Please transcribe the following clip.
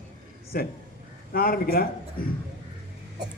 சரி, நான் ஆரம்பிக்கிறேன்.